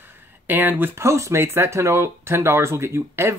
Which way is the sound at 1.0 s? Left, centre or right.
Right.